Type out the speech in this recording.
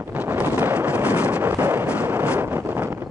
(no speech)